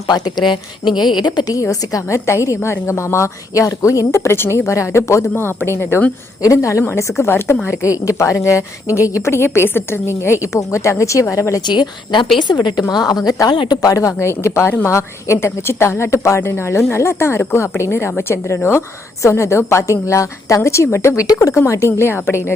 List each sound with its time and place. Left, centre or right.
0.9 s speech: left
1.5 s a woman's voice: left
5.3 s a woman's voice: left
6.4 s a woman's voice: left
7.2 s a woman's voice: left
11.6 s a woman's voice: left
13.2 s a woman's voice: left
21.2 s speech: left
21.5 s a woman's voice: left